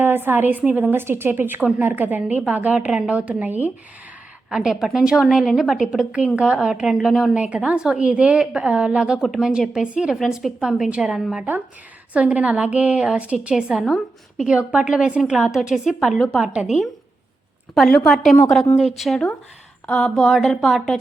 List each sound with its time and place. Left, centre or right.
0.0 s a woman's voice: right
2.2 s a woman's voice: right
4.4 s a woman's voice: centre
6.1 s a woman's voice: centre
7.3 s a woman's voice: centre
12.1 s a woman's voice: right
16.4 s a woman's voice: centre
17.7 s speech: centre
19.9 s speech: centre
20.1 s speech: centre